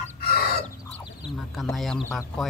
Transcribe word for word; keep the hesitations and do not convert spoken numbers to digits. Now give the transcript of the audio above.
Makan ayam pakoi.